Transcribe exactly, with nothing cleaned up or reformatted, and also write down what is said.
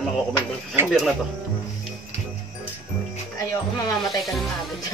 Mako-comment mo sa beer na to. Ayoko, mamamatay ka ng maaga dyan.